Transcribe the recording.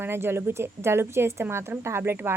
ఏమైనా జలుబు చేస్తే మాత్రం టాబ్లెట్.